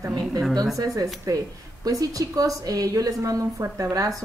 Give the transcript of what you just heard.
Exactamente. Entonces, pues sí, chicos, yo les mando un fuerte abrazo.